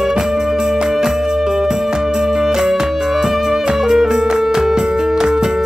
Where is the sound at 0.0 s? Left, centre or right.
Centre.